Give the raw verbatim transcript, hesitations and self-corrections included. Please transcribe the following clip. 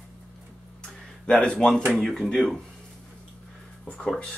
That is one thing you can do, of course.